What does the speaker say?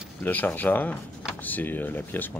Le chargeur, c'est la pièce qu'on